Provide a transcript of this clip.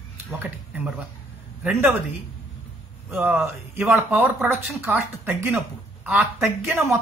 ఒకటి నెంబర్ 1. రెండవది, ఇవాళ power production cost తగ్గినప్పుడు ఆ తగ్గిన